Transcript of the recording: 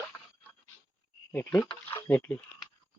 भेटली, भेटली.